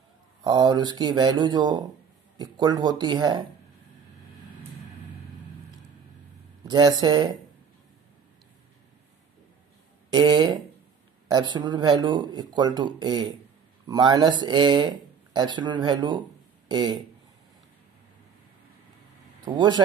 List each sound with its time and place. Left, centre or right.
0.4 s speech: centre
6.7 s speech: centre
10.1 s speech: centre
19.4 s speech: centre